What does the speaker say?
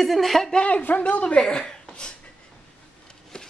Is in that bag from Build-A-Bear.